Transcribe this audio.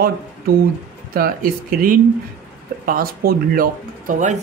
To the screen passport lock. तो guys.